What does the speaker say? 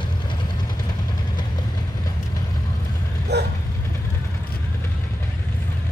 (no speech)